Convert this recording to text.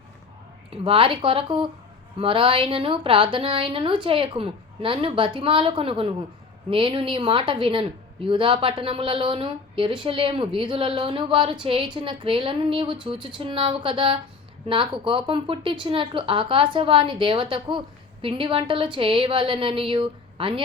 వారి కొరకు మొర అయినను ప్రార్థన అయినను చేయకుము. నన్ను బతిమాలుకొనకుము, నేను నీ మాట వినను. యూదా పట్టణములలోను యెరూషలేము వీధులలోను వారు చేయుచున్న క్రియలను నీవు చూచుచున్నావు కదా. నాకు కోపం పుట్టించునట్లు ఆకాశవాణి దేవతకు పిండి వంటలు చేయవలెననియు అన్య.